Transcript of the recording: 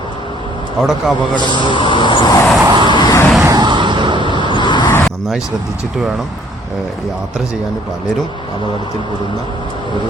അവിടെയൊക്കെ അപകടങ്ങൾ നന്നായി ശ്രദ്ധിച്ചിട്ട് വേണം യാത്ര ചെയ്യാൻ. പലരും അപകടത്തിൽപ്പെടുന്ന ഒരു.